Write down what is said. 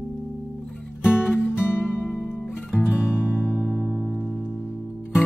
(no speech)